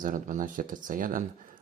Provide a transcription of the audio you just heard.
012 TC1.